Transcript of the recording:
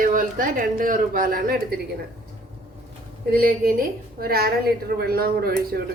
ഇതേപോലത്തെ 2 കവറ് പാലാണ് എടുത്തിരിക്കുന്നത്. ഇതിലേക്ക് ഇനി ഒരു 1/2 ലിറ്റർ വെള്ളം കൂടെ ഒഴിച്ചു കൊടുക്കുക.